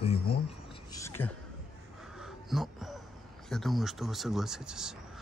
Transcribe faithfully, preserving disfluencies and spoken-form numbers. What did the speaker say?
Ремонт фактически. Но я думаю, что вы согласитесь.